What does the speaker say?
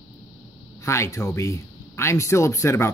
Hi, Toby. I'm still upset about